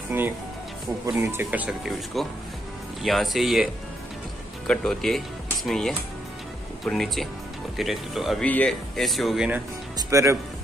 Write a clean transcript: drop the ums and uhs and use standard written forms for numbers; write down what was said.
इतनी ऊपर नीचे कर सकते हो इसको। यहाँ से ये कट होती है, इसमें ये ऊपर नीचे होती रहती है। तो अभी ये ऐसे हो गए ना, इस पर।